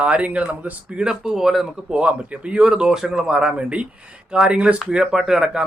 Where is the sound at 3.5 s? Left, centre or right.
Right.